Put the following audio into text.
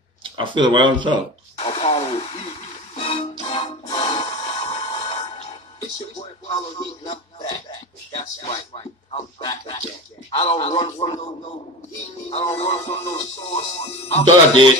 I feel it right on top. Apollo Heat. It's your boy Apollo Heat, and I'm back. That's right. I'm back again. I don't run from no heat. I don't run from no sauce. I thought I did.